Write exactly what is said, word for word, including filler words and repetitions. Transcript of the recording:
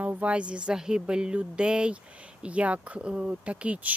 Увазі загибель людей, як е, такий.